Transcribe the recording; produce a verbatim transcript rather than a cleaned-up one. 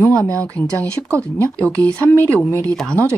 이용하면 굉장히 쉽거든요. 여기 삼 밀리미터, 오 밀리미터 나눠져